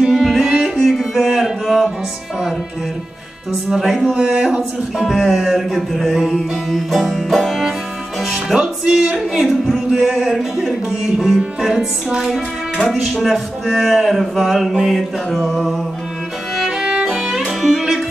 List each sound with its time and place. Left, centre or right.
0.1 s music: centre
3.7 s music: centre
4.1 s music: right
4.4 s music: centre
8.3 s speech: centre
9.5 s music: centre
16.5 s music: centre